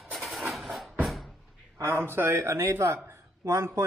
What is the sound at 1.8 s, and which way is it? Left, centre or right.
Speech, right.